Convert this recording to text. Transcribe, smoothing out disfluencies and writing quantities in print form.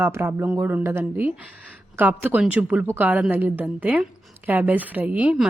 ఆ ప్రాబ్లం కూడా ఉండదండి. కాకపోతే కొంచెం పులుపు కారం తగిలిద్ది అంతే. Cabbage fry.